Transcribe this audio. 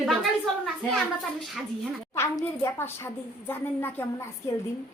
বাঙালি চলন আছে না, আমরা তাহলে সাজি, হ্যাঁ না? টাউনের ব্যাপার সাদি, জানেন না কেমন আজকাল দিন।